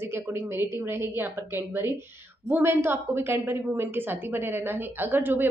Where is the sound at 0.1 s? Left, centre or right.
Right.